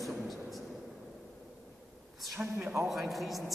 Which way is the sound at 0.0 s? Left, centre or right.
Centre.